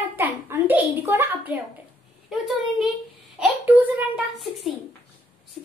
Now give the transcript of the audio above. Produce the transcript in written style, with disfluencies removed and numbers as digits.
10 అంటే ఇది కూడా అప్పుడే అవుతుంది. ఇప్పుడు చూడండి, 8 2 ఎంత? 16.